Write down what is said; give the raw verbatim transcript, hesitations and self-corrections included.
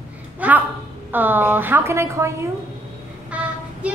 How uh, how can I call you? Uh, you.